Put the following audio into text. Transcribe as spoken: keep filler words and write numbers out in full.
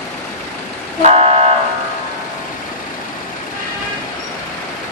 (no speech)